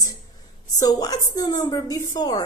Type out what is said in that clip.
So what's the number before?